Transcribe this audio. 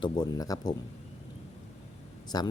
ตัวบนนะครับผม สำ